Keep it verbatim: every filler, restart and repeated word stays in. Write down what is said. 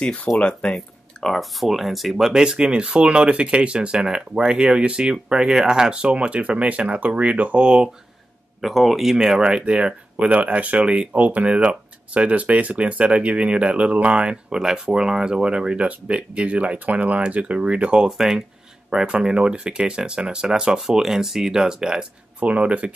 Full, I think, or full N C, but basically it means full notification center. Right here, you see right here, I have so much information. I could read the whole the whole email right there without actually opening it up. So it just basically, instead of giving you that little line with like four lines or whatever, it just gives you like twenty lines. You could read the whole thing right from your notification center. So that's what full N C does, guys. Full notification.